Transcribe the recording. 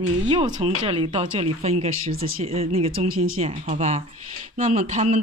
你又从这里到这里分一个十字线，那个中心线，好吧？那么他们。